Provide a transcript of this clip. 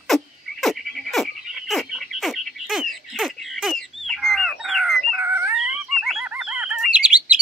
(no speech)